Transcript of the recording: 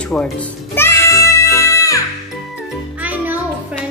Words. I know French.